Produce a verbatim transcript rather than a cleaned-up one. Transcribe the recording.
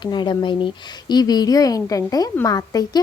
కాకినాడ అమ్మాయిని. ఈ వీడియో ఏంటంటే మా అత్తయ్యకి.